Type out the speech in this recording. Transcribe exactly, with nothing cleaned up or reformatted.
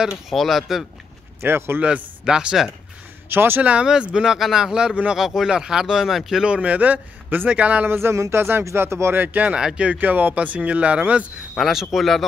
Holati, e, xullas dahshat. Shoshilamiz, bunaqa narxlar, bunaqa qo'ylar har doim ham kelavermaydi. Bizni kanalimizda muntazam kuzatib borayotgan aka-uka va opa-singillarimiz mana shu qo'ylardan.